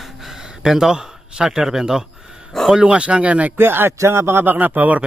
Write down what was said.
Bento, sadar Bento. Kok lungas kang kene, kuwi aja ngapa-ngapa kena bawor.